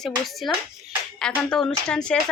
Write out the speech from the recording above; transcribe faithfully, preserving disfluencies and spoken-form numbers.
এসে বসছিলাম। এখন তো অনুষ্ঠান শেষ।